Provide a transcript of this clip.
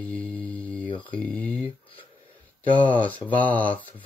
Das war's.